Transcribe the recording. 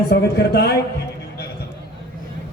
स्वागत करताय.